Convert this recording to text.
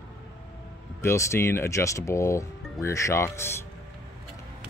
Bilstein adjustable rear shocks.